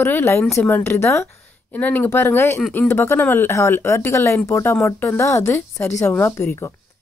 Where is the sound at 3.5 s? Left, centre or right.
Left.